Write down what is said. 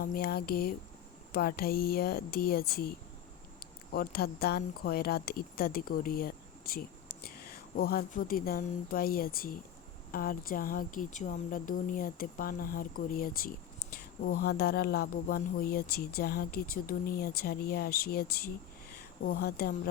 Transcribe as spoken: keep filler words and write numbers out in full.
আমি আগে পাঠাইয়া দিয়াছি, অর্থাৎ দান খয়রাত ইত্যাদি করিয়াছি, উহার প্রতিদান পাইয়াছি। আর যাহা কিছু আমরা দুনিয়াতে পানাহার করিয়াছি, উহা দ্বারা লাভবান হইয়াছি। যাহা কিছু দুনিয়া ছাড়িয়া আসিয়াছি, উহাতে আমরা।